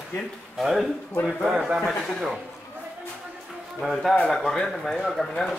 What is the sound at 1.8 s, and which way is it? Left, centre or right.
Speech, centre.